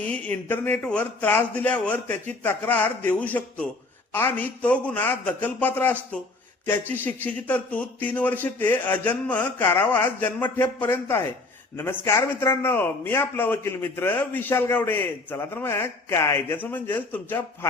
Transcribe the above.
इंटरनेटवर त्रास दिल्यावर त्याची तक्रार देऊ शकतो आणि तो गुन्हा दखलपात्र असतो. त्याची शिक्षेची तरतूद 3 वर्ष ते अजन्म कारावास जन्मठेप पर्यंत आहे. नमस्कार मित्रांनो, मी आपला वकील मित्र विशाल गावडे. चला तर मग, कायद्याचं म्हणजेच तुमच्या.